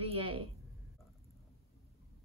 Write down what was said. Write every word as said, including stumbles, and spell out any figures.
V A.